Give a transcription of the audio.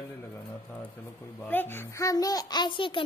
पहले लगाना था, चलो कोई बात नहीं। हमें ऐसे।